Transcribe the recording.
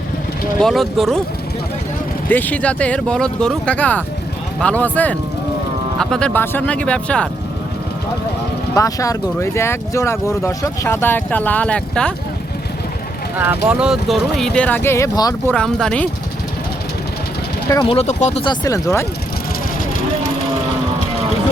বলদ গরু, দেশি জাতের বলদ গরু। কাকা ভালো আছেন? আপনাদের বাসার নাকি ব্যবসার? বাসার গরু। এই যে এক জোড়া গরু দর্শক, সাদা একটা লাল একটা, বলদ গরু। ঈদের আগে ভরপুর আমদানি। কাকা মূলত কত চাচ্ছিলেন জোড়ায়?